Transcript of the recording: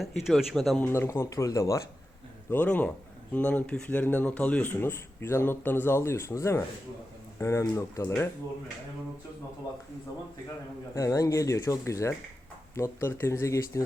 Hiç ölçmeden bunların kontrolü de var. Doğru mu? Bunların püflerinden not alıyorsunuz. Güzel notlarınızı alıyorsunuz, değil mi? Önemli noktaları. Zormuyor. Hemen atıyoruz. Nota baktığımız zaman tekrar hemen uyarıyor. Hemen geliyor. Çok güzel. Notları temize geçtiğiniz